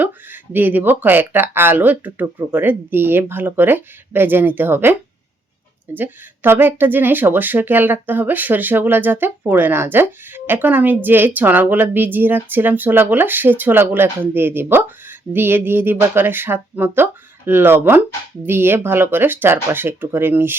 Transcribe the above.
দিয়ে দিব কয়েকটা আলু একটু টুকরো করে দিয়ে ভালো করে ভেজে নিতে হবে। যে তবে একটা জিনিস অবশ্যই খেয়াল রাখতে হবে, সরিষাগুলো যাতে পুড়ে না যায়। এখন আমি যে ছনাগুলো ভিজিয়ে রাখছিলাম ছোলাগুলো, সেই ছোলাগুলো এখন দিয়ে দিব। দিয়ে দিয়ে দিব করে স্বাদ মতো লবণ দিয়ে ভালো করে চারপাশে একটু করে মিশিয়ে।